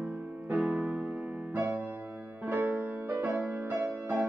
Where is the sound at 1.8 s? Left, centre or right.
Centre.